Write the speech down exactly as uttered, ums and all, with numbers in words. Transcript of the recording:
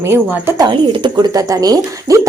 உன் அத்தை தாலி எடுத்து கொடுத்தா தானே நீ.